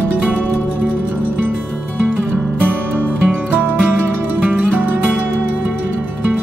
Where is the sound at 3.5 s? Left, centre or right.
Right.